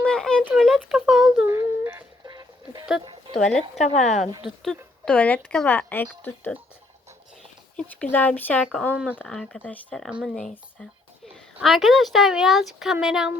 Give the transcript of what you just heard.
Tuvalet kafa oldum. Tut tut tuvalet kafa. Tut tut tuvalet kafa. Ek tut tut. Hiç güzel bir şarkı olmadı arkadaşlar ama neyse. Arkadaşlar, birazcık kameram.